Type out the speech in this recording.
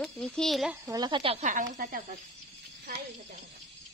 ວິທີແລ້ວ ເວລາເຂົາເຈົ້າຄ້າງ ເຂົາເຈົ້າກໍໄຂ ເຂົາເຈົ້າ